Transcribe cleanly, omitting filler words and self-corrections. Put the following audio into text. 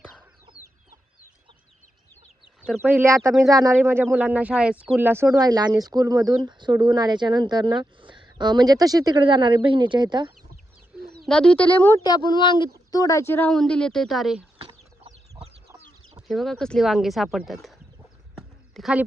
तर पहिले आता मी जाणार आहे माझ्या मुलांना शाळेत स्कूलला सोडवायला आणि स्कूलमधून सोडवून आल्याच्या नंतर ना म्हणजे तशी तिकडे जाणार आहे बहिणीच्या इथं. दादू, इथे लय मोठे आपण वांगी तोडायची राहून दिले ते तारे. हे बघा कसले वांगे सापडतात ते खाली.